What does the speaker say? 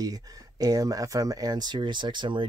AM, FM, and Sirius XM radio.